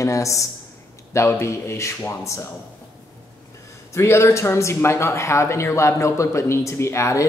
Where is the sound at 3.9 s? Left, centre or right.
Left.